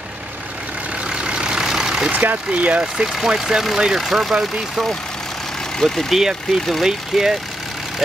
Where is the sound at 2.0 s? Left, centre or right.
Right.